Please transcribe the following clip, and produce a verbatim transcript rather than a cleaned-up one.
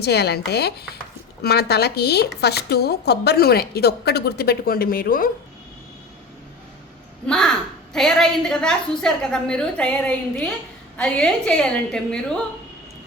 చేయాలంటే మన తలకి ఫస్ట్ కొబ్బరి నూనె, ఇది ఒక్కటి గుర్తుపెట్టుకోండి మీరు. మా తయారయ్యింది కదా, చూశారు కదా మీరు, తయారయ్యింది. అది ఏం చేయాలంటే మీరు.